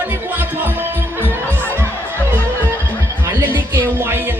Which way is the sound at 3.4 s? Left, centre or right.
Right.